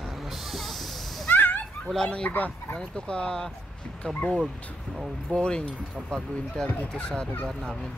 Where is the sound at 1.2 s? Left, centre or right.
Left.